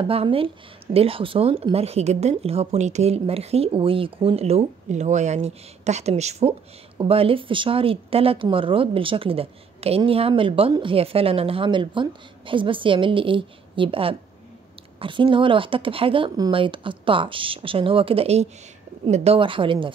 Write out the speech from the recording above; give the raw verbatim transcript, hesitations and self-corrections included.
بعمل ديل حصان مرخي جدا، اللي هو ponytail مرخي ويكون low، اللي هو يعني تحت مش فوق، وبلف شعري ثلاث مرات بالشكل ده كاني هعمل bun. هي فعلا أنا هعمل bun بحيث بس يعمل لي إيه، يبقى عارفين اللي هو لو احتك بحاجة ما يتقطعش، عشان هو كده إيه متدور حوالين نفسه.